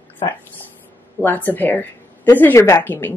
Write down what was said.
Facts. Lots of hair. This is your vacuuming.